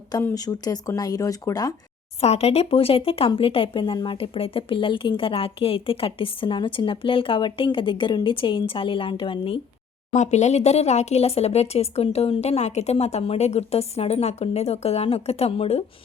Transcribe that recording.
మొత్తం షూట్ చేసుకున్నా ఈరోజు కూడా. సాటర్డే పూజ అయితే కంప్లీట్ అయిపోయింది అనమాట. ఇప్పుడైతే పిల్లలకి ఇంకా రాఖీ అయితే కట్టిస్తున్నాను. చిన్నపిల్లలు కాబట్టి ఇంకా దగ్గరుండి చేయించాలి ఇలాంటివన్నీ. మా పిల్లలిద్దరూ రాఖీ ఇలా సెలబ్రేట్ చేసుకుంటూ ఉంటే నాకైతే మా తమ్ముడే గుర్తొస్తున్నాడు. నాకు ఉండేది ఒక్కగానొక్క తమ్ముడు.